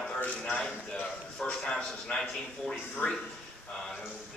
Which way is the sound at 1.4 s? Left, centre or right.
Centre.